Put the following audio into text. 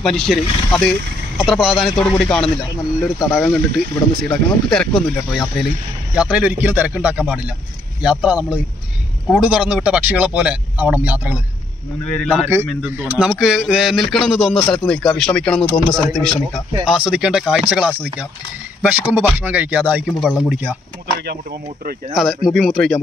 മനുഷ്യർ അത് അത്ര പ്രാധാന്യത്തോടു കൂടി കാണുന്നില്ല. നല്ലൊരു തടാകം കണ്ടിട്ട് ഇവിടെ നിന്ന് സീഡാക്കണം. നമുക്ക് തിരക്കൊന്നുമില്ല കേട്ടോ യാത്രയിൽ. യാത്രയിൽ ഒരിക്കലും തിരക്കുണ്ടാക്കാൻ പാടില്ല. യാത്ര നമ്മൾ കൂട് തുറന്നു വിട്ട പക്ഷികളെ പോലെ ആവണം യാത്രകൾ. നമുക്ക് നിൽക്കണമെന്ന് തോന്നുന്ന സ്ഥലത്ത് നിൽക്കുക, വിശ്രമിക്കണമെന്ന് തോന്നുന്ന സ്ഥലത്ത് വിശ്രമിക്കുക, ആസ്വദിക്കേണ്ട കാഴ്ചകൾ ആസ്വദിക്കുക, വിശക്കുമ്പോൾ ഭക്ഷണം കഴിക്കുക, ദാഹിക്കുമ്പോൾ വെള്ളം കുടിക്കുക. അതെ, മുബി മൂത്രമൊഴിക്കാൻ.